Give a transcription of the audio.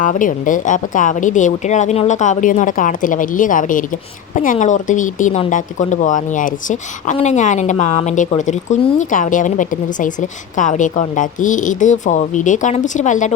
കാവടിയുണ്ട്. അപ്പോൾ കാവടി ദേവുട്ടിയുടെ അളവിനുള്ള കാവടിയൊന്നും അവിടെ കാണത്തില്ല, വലിയ കാവടിയായിരിക്കും. അപ്പം ഞങ്ങൾ ഓർത്ത് വീട്ടിൽ നിന്ന് ഉണ്ടാക്കിക്കൊണ്ട് പോകാമെന്ന് വിചാരിച്ച് അങ്ങനെ ഞാൻ എന്റെ മാമന്റെ കൊടുത്തൊരു കുഞ്ഞ് കാവടി, അവന് പറ്റുന്നൊരു സൈസിൽ കാവടിയൊക്കെ ഉണ്ടാക്കി. ഇത് വീഡിയോ കാണുമ്പോൾ ഇച്ചിരി വലുതായിട്ട്.